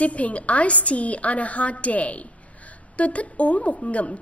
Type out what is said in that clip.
Sipping iced tea on a hot day. Tôi thích uống một ngụm.